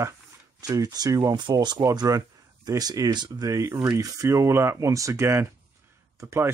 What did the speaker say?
To 214 Squadron. This is the refueler. Once again, the